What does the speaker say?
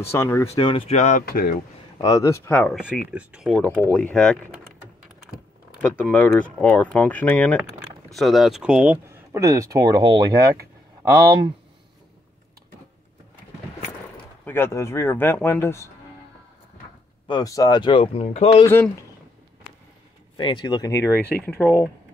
The sunroof's doing its job too. This power seat is tore to holy heck, but the motors are functioning in it, so that's cool. But it is tore to holy heck. We got those rear vent windows. Both sides are open and closing. Fancy looking heater AC control.